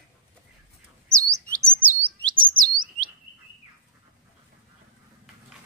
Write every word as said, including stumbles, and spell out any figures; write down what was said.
(no speech)